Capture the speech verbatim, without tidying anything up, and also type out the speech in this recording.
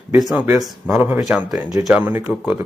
Bismarck বেশ ভালোভাবে জানতেন যে জার্মানিকে।